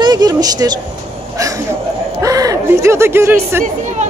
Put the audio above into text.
Girmiştir. Videoda görürsün.